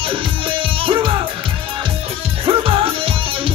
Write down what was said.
Put 'em up. Put 'em up.